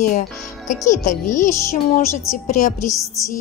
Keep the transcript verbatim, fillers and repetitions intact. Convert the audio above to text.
Какие-то вещи можете приобрести.